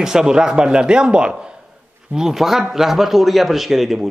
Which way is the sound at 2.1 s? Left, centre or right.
Centre.